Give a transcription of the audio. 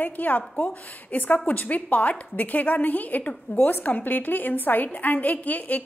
कि आपको इसका कुछ भी पार्ट दिखेगा नहीं, it goes completely inside and एक ये एक।